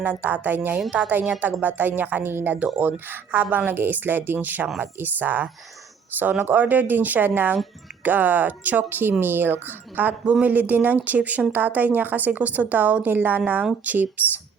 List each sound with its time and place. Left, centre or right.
0.0 s a woman's voice: right
0.9 s a woman's voice: right